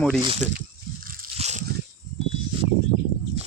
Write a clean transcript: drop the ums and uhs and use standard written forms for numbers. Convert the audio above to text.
মরি গেছে।